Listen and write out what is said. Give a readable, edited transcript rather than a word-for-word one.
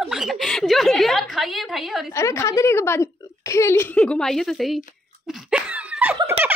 जो खाइए उठाइए और अरे खाते रहिए के बाद खेली घुमाइए तो सही।